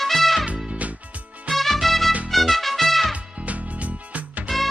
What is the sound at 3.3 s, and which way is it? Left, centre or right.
Music, right.